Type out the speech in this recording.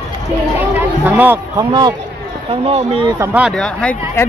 ข้างนอกมีสัมภาษณ์เดี๋ยวให้แอด